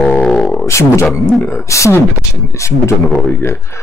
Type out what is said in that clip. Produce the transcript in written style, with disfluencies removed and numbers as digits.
신부전, 신입니다. 신부전으로 이게.